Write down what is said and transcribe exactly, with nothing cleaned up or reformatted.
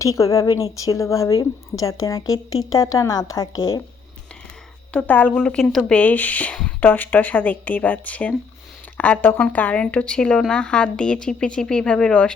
ঠিক ওইভাবে নিচ্ছিল ভাবি, যাতে নাকি তিতাটা না থাকে। তো তালগুলো কিন্তু বেশ টসটসা দেখতেই পাচ্ছেন। আর তখন কারেন্টও ছিল না, হাত দিয়ে চিপে চিপে এভাবে রস।